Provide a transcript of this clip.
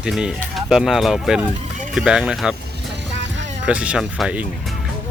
ที่นี่ ด้านหน้าเราเป็นพี่แบงค์นะครับ Precision Flying.